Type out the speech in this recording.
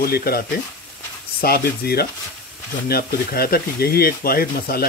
वो लेकर आते हैं साबित ज़ीरा, जो हमने आपको दिखाया था कि यही एक वाहिद मसाला।